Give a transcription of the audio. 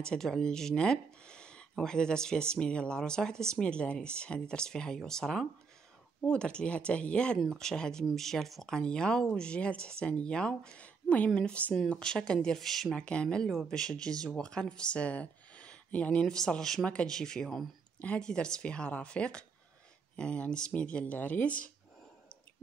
هادو على الجناب، وحده درت فيها السمية ديال العروسة، وحده السمية ديال العريس. هذه درت فيها يسرى، ودرت ليها حتى هي هاد النقشه هذه من الجهة الفوقانيه والجهة التحتانيه. المهم نفس النقشه كندير في الشمع كامل باش تجي الزواقه نفس، يعني نفس الرشمه كتجي فيهم. هذه درت فيها رفيق، يعني سميه ديال العريس.